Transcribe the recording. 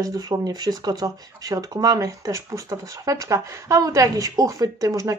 Jest dosłownie wszystko, co w środku mamy. Też pusta ta szafeczka. A był to jakiś uchwyt, tutaj można.